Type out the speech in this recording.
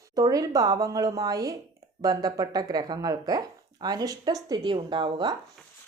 തൊഴിൽ ഭാവങ്ങളുമായി ബന്ധപ്പെട്ട ഗ്രഹങ്ങൾക്ക് അനിഷ്ടസ്ഥിതി ഉണ്ടാവുക.